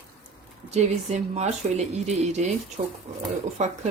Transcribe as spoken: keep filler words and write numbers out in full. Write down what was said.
Cevizim var. Şöyle iri iri, çok ufak.